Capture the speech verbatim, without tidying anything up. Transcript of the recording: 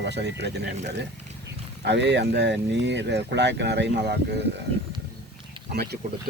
வசதி பிரச்சனை இருந்தது. அவே அந்த நீர் குழாய் கிணறையும் அவாக்கு அமைச்சு கொடுத்து.